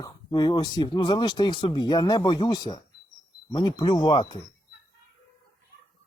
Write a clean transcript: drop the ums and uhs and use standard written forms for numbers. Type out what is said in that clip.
осіб, ну залиште їх собі. Я не боюся, мені плювати.